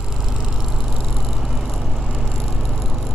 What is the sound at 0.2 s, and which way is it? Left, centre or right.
Vehicle, centre.